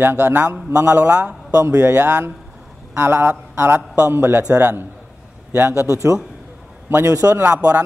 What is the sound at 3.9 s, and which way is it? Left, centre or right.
Speech, right.